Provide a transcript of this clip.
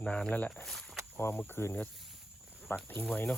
นานแล้วแหละ เพราะว่าเมื่อคืนก็ ปักทิ้งไว้เนาะ